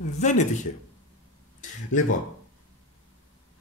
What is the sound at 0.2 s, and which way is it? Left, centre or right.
Speech, centre.